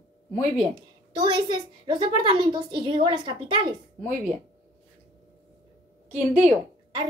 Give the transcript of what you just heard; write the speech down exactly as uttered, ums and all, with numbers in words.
Muy bien. Tú dices los departamentos y yo digo las capitales. Muy bien. Quindío.